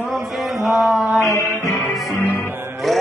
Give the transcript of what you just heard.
Something high.